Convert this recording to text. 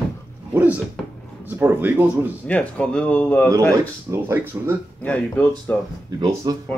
What is it? Is it part of Legos? What is it? Yeah, it's called Little Tikes. Little Tikes? What is it? Yeah, you build stuff. You build stuff?